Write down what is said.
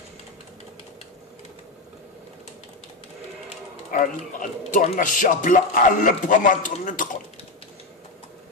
Għal-Madonna xabla qalb, Madonna nidħol.